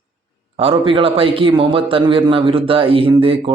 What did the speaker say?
ಆರೋಪಿಗಳ ಪೈಕಿ ಮೊಹಮ್ಮದ್ ತನ್ವೀರ್ನ ವಿರುದ್ಧ ಈ ಹಿಂದೆ.